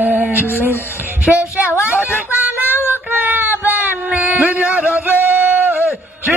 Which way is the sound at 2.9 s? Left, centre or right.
Right.